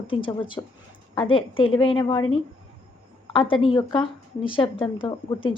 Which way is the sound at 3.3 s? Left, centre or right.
Centre.